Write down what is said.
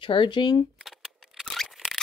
Charging.